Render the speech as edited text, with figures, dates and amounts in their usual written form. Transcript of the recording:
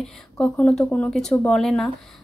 কখনো তো কোনো কিছু বলে না।